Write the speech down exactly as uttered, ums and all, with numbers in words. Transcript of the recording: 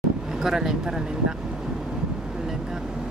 Ecco, rallenta, rallenta. Rallenta.